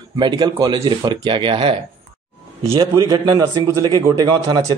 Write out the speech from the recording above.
Medical college refer किया गया है। यह पूरी घटना नरसिंहपुर जिले के गोटेगांव थाना क्षेत्र।